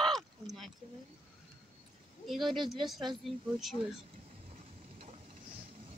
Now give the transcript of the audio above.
Уматываем. Я говорю, две сразу не получилось.